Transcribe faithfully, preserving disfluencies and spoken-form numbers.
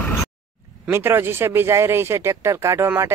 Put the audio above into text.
મિત્રો, જેસીબી જઈ રહી છે ટ્રેક્ટર કાઢવા માટે.